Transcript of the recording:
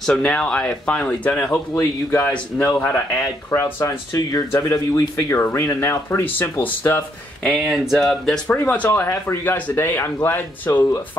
So now I have finally done it. Hopefully you guys know how to add crowd signs to your WWE figure arena now. Pretty simple stuff. And that's pretty much all I have for you guys today. I'm glad to